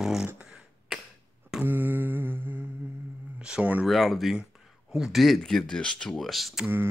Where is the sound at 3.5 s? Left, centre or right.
Right.